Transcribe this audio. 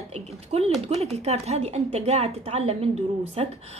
تقول لك ال card هذه أنت قاعد تتعلم من دروسك.